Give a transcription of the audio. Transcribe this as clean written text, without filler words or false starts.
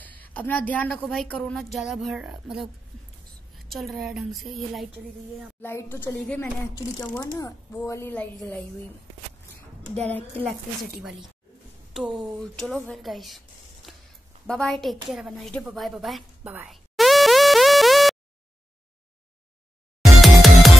अपना ध्यान रखो भाई, कोरोना ज़्यादा भर मतलब चल रहा है ढंग से। ये लाइट चली गई है, लाइट तो चली गई। मैंने एक्चुअली क्या हुआ ना, वो वाली लाइट जलाई हुई, डायरेक्ट इलेक्ट्रिसिटी वाली। तो चलो फिर guys, bye bye, take care, have a nice day, bye bye bye bye bye.